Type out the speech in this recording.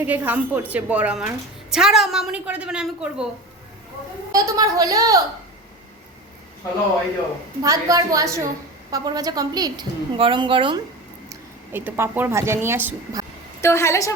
থেকে ঘাম পড়ছে বর আমার। ছাড়ো, মামুনি করে দেবে না, আমি করবো। তো তোমার হলো ভাত বাড়বো, আসো। পাঁপড় ভাজা কমপ্লিট, গরম গরম। এই তো পাঁপড় ভাজা নিয়ে আস। তো হ্যালো।